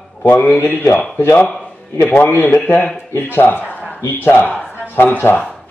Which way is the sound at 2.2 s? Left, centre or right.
Left.